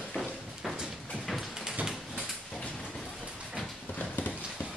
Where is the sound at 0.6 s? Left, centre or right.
Centre.